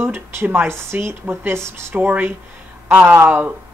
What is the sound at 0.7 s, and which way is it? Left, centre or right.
Speech, right.